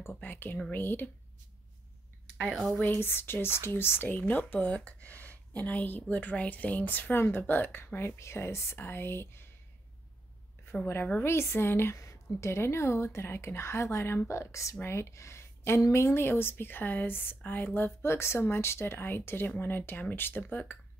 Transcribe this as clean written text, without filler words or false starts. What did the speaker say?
Go back and read. I always just used a notebook and I would write things from the book, right? Because I, for whatever reason, didn't know that I can highlight on books, right? And mainly it was because I love books so much that I didn't want to damage the book.